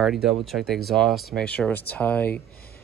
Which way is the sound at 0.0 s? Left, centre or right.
Centre.